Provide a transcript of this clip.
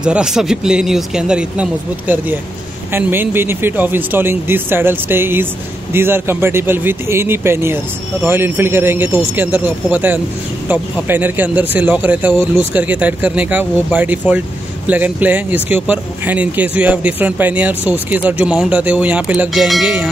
ज़रा सा भी प्ले नहीं उसके अंदर, इतना मजबूत कर दिया है। And main benefit of installing this saddle stay is these are compatible with any panniers. Royal Enfield के रहेंगे तो उसके अंदर तो आपको पता है टॉप पैनियर के अंदर से लॉक रहता है, वो लूज़ करके टाइट करने का, वो by default plug and play है इसके ऊपर। And in case you have different panniers, तो उसके साथ जो माउंट आते हैं वो यहाँ पे लग जाएंगे।